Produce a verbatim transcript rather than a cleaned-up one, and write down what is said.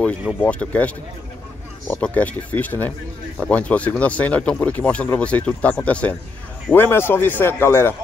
Hoje no Bostocast, Otocast Fist, né? Tá correndo sua segunda cena, nós estamos por aqui mostrando pra vocês tudo que tá acontecendo. O Emerson Vicente, galera.